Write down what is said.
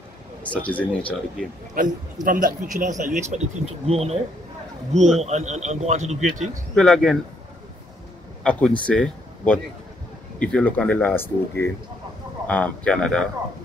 Such is the nature of the game. And from that victory last night, you expect the team to grow now? Grow and go on to do great things? Well, again, I couldn't say, but if you look on the last two games, Canada,